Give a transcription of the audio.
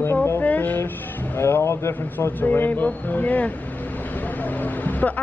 Rainbow fish. All different sorts of rainbow fish. Yeah. But